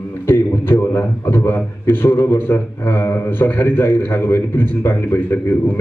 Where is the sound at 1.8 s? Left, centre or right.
Left.